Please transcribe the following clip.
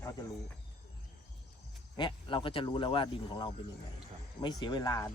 เขาจะรู้ เนี่ยเราก็จะรู้แล้วว่าดินของเราเป็นยังไงครับ ไม่เสียเวลา